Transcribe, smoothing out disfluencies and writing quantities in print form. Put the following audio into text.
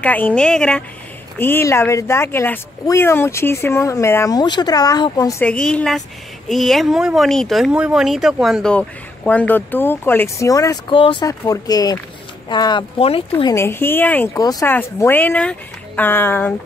Y negra. Y la verdad que las cuido muchísimo, me da mucho trabajo conseguirlas y es muy bonito cuando tú coleccionas cosas porque pones tus energías en cosas buenas.